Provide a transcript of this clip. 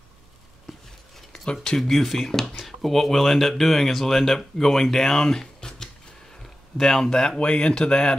Look too goofy. But what we'll end up doing is we'll end up going down that way into that.